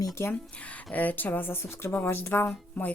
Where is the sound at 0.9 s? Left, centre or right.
Left.